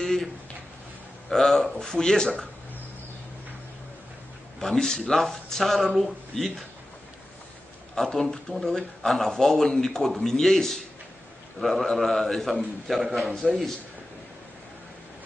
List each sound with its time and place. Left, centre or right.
0.0 s a sound: centre
1.3 s a man's voice: centre
4.6 s a man's voice: centre
7.9 s a man's voice: centre